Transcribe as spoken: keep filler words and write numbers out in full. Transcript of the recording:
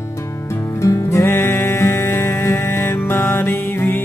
Ņem mani.